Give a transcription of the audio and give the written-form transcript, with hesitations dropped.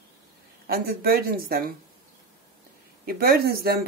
And it burdens them. It burdens them.